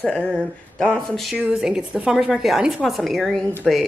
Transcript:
To don some shoes and get to the farmer's market. I need to put on some earrings, but